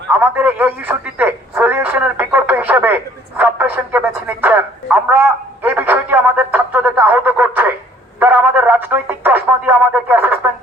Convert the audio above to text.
আমাদের এই ইস্যুটিতে সলিউশনের বিকল্প হিসেবে সাপ্রেশনকে বেছে নিচ্ছেন। আমরা এই বিষয়টি আমাদের ছাত্রদেরকে আহত করছে। তারা আমাদের রাজনৈতিক চশমা দিয়ে আমাদেরকে অ্যাসেসমেন্ট।